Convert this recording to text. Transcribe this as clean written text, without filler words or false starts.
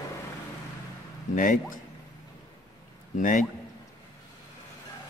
Next, next.